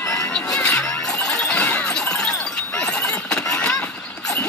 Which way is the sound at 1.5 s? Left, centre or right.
Centre.